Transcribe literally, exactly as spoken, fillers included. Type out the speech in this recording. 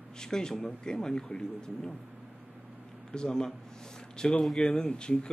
시간이 정말 꽤 많이 걸리거든요. 그래서 아마 제가 보기에는 지금까지.